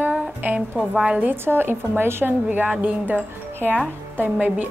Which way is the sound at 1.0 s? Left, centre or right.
Right.